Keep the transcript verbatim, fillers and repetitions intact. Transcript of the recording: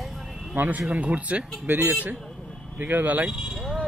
মানুষ এখন ঘুরছে, বেরিয়েছে বিকেল বেলায়।